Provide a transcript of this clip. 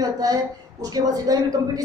आता है, उसके बाद सीधा ही कंपटीशन।